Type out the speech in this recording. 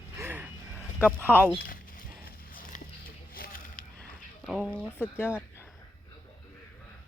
กะเพรา โอ้สุดยอด